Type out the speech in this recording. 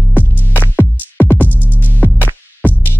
(no speech)